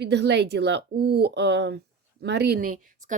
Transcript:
Підгледіла у Марини з